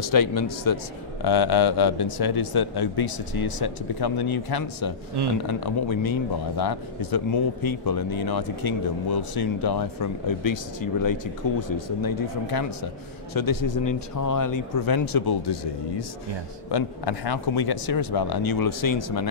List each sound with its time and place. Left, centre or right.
0.1 s speech: left
5.2 s speech: right
5.9 s speech: left